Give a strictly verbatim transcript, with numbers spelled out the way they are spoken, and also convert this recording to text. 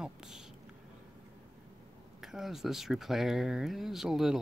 else. Because this repair is a little